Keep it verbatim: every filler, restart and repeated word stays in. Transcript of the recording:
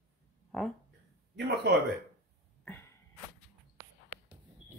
Huh? Get my card back.